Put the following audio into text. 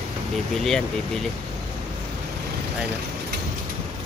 Bibili yan, bibili. Ayun na.